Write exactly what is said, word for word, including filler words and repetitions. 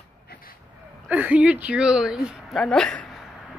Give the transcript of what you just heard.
You're drooling. I know.